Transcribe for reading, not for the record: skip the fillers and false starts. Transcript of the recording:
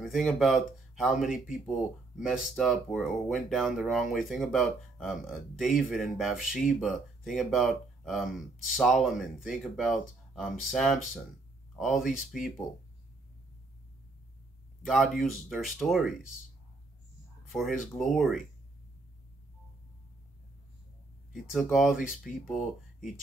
I mean, think about how many people messed up or went down the wrong way. Think about David and Bathsheba. Think about Solomon. Think about Samson. All these people. God used their stories for his glory. He took all these people, he